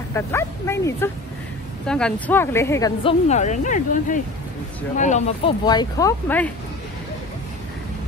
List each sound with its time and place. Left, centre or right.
0.1 s a woman's voice: centre